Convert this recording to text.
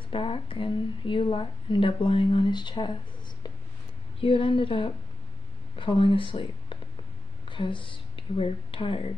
Back and you end up lying on his chest. You had ended up falling asleep because you were tired.